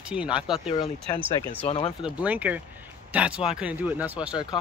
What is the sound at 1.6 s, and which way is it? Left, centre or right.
Speech, centre.